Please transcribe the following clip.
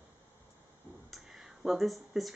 Well, this